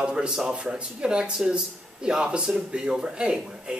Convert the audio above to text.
Algebra to solve for x, you get x is the opposite of b over a, where a